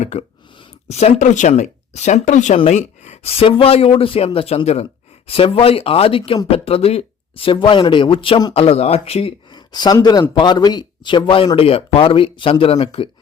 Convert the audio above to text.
இருக்கு. சென்ட்ரல் சென்னை செவ்வாயோடு சேர்ந்த சந்திரன், செவ்வாய் ஆதிக்கம் பெற்றது, செவ்வாயினுடைய உச்சம் அல்லது ஆட்சி, சந்திரன் பார்வை, செவ்வாயினுடைய பார்வை சந்திரனுக்கு.